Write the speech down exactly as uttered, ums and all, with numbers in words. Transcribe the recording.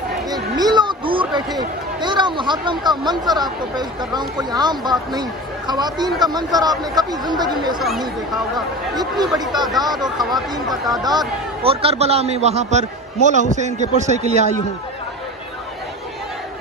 ये मीलों दूर बैठे तेरह मुहर्रम का मंजर आपको पेश कर रहा हूँ, कोई आम बात नहीं। ख़वातीन का मंजर आपने कभी ज़िंदगी में ऐसा नहीं देखा होगा, इतनी बड़ी तादाद और ख़वातीन का तादाद और करबला में वहाँ पर मौला हुसैन के पुरसे के लिए आई हूँ।